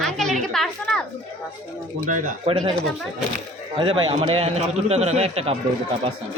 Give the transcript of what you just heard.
Uncle, এটা কি personal? কোনটা এটা? কয়টা থাকে বক্সে? আচ্ছা ভাই, আমার এখানে 70 টাকা রাখা, একটা কাপ দেবো, কাপ আছে।